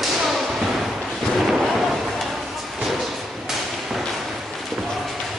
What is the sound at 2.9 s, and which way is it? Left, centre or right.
Thump, centre.